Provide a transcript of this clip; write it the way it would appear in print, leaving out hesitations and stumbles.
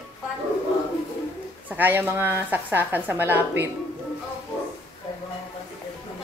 Saka yung mga saksakan sa malapit. Opo.